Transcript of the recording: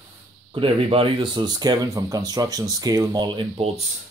Good day, everybody. This is Kevin from Construction Scale Model Imports.